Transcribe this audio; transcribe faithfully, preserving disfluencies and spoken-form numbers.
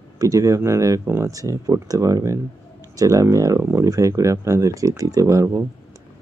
পিডিএফে আপনার এরকম আছে, পড়তে পারবেন। চাইলে আমি আরও মডিফাই করে আপনাদেরকে দিতে পারবো।